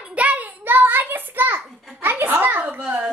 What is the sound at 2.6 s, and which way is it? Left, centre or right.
Speech, centre.